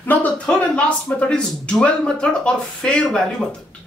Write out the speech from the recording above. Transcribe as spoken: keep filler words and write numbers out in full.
Now the third and last method is dual method or fair value method.